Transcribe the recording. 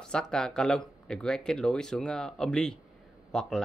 Jack Canon để quý khách kết nối xuống âm ly hoặc là.